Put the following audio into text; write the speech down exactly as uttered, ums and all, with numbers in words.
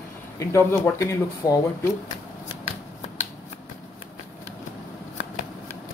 In terms of what can you look forward to.